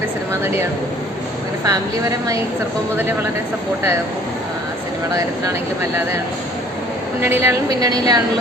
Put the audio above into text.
Cinema നടിയാണ്. അങ്ങനെ family പരമായി ചെറുപ്പം മുതലേ വളരെ സപ്പോർട്ടായിരുന്നു. സിനിമയുടെ കാര്യത്തിലാണെങ്കിലും അല്ലാതെയാണെങ്കിലും മുന്നണിയിലാണെങ്കിലും പിന്നണിയിലാണെങ്കിലും.